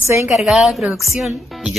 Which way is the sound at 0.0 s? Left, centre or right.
Right.